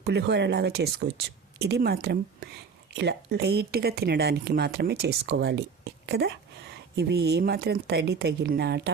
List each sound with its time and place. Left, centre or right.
0.1 s a woman's voice: right